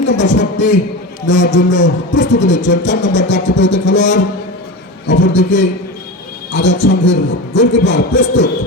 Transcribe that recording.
নম্বর শটটি নেওয়ার জন্য প্রস্তুতি নিচ্ছেন 4 নম্বর জার্সি পরিহিত খেলোয়াড়। অপরদিকে আজাদ সংঘের গোলকিপার প্রস্তুত।